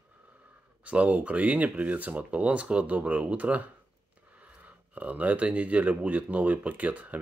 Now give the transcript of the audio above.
Слава Украине! Привет всем от Полонского! Доброе утро! На этой неделе будет новый пакет.